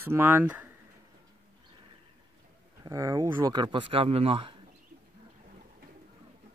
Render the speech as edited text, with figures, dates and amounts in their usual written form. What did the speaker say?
Man užvakar paskambino.